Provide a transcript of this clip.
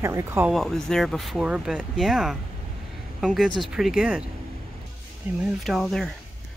Can't recall what was there before, but yeah, HomeGoods is pretty good. They moved all their